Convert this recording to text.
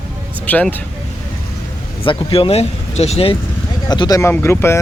Sprzęt zakupiony wcześniej, a tutaj mam grupę.